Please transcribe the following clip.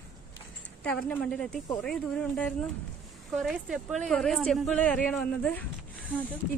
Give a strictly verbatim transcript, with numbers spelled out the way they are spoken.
ടവറിന്റെ മണ്ടിലെത്തി. കുറേ ദൂരം ഉണ്ടായിരുന്നു. കുറേ സ്റ്റെപ്പുകൾ കുറേ സ്റ്റെപ്പുകൾ കയറിയാണ് വന്നത്.